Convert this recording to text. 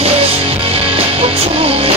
Poczuję.